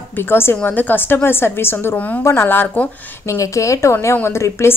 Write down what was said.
Because இவங்க வந்து customer service வந்து ரொம்ப நல்லாயிருக்கும். நீங்கள் கேட்ட உடனே அவங்க வந்து ரிப்ளை.